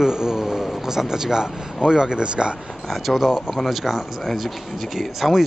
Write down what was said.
お子さんたちが多いわけですが、ちょうどこの時期寒い。